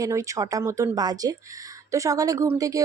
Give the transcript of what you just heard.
ওই 6টা মতন বাজে। তো সকালে ঘুম থেকে।